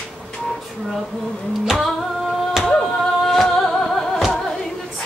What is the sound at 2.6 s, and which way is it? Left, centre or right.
Music, centre.